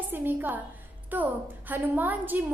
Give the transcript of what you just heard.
सिमिका। तो हनुमान जी।